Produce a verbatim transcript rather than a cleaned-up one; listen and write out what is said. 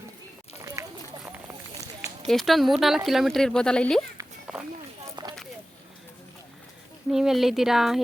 ಎಷ್ಟೊಂದು ಮೂರ್ನಾಲ್ಕು ಕಿಲೋಮೀಟ್ರ್ ಇರ್ಬೋದಲ್ಲ ಇಲ್ಲಿ. ನೀವೆಲ್ಲಿದ್ದೀರಾ?